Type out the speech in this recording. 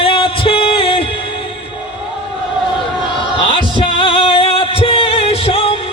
আছে, আশায় আছে।